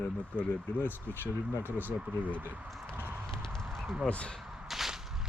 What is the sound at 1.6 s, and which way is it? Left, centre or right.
Speech, right.